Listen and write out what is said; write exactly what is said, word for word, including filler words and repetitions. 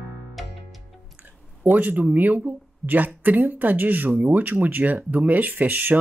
Hoje, domingo, dia trinta de junho, último dia do mês, fechando.